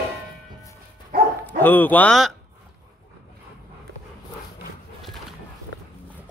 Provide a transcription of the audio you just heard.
Hư quá.